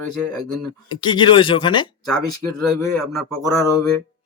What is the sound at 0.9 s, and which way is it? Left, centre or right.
A man's voice, centre.